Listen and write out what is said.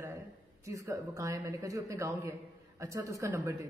है जी, उसका वो कहाँ है? मैंने कहा जी अपने गाँव गया। अच्छा तो उसका नंबर दे।